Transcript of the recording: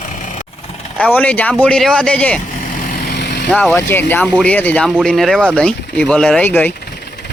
આ ઓલી જાંબુડી રેવા દેજે. હા, વચ્ચે એક જાંબુડી હતી, જાંબુડીને રેવા દઈ, એ ભલે રહી ગઈ.